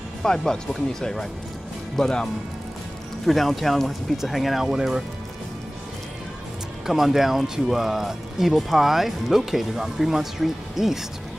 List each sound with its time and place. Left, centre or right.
0.2 s speech: centre
2.0 s speech: centre
3.3 s speech: centre
4.7 s speech: centre
6.9 s speech: centre